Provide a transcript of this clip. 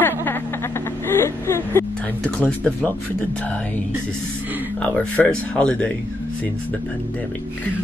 Time to close the vlog for the day. This is our first holiday since the pandemic.